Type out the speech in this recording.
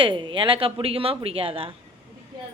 ஏலக்காய் பிடிக்குமா பிடிக்காதா?